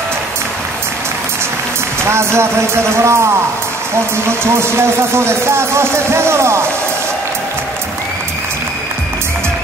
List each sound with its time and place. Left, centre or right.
2.0 s speech: right
4.3 s speech: right